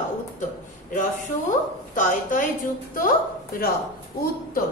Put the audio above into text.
উত্তর। রস তয় তয় যুক্ত র, উত্তর।